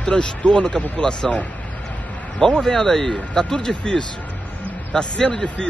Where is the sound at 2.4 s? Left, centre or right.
Centre.